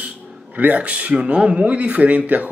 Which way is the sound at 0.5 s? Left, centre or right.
Right.